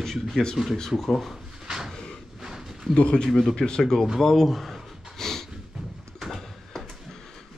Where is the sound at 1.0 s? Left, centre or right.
Centre.